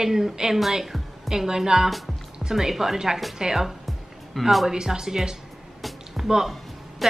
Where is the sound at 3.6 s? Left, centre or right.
Centre.